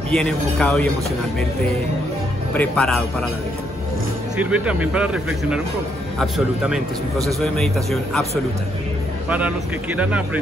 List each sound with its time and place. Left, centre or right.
0.1 s a man's voice: centre
2.5 s a man's voice: centre
4.4 s a man's voice: centre
9.9 s a man's voice: centre